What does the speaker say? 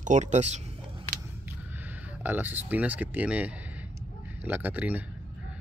Cortas a las espinas que tiene la Catrina.